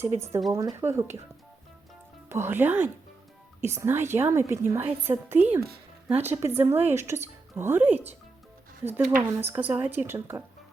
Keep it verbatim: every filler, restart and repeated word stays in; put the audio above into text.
Від здивованих вигуків. Поглянь, із дна ями піднімається дим, наче під землею щось горить, здивовано сказала дівчинка.